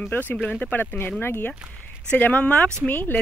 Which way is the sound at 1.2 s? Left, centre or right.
Left.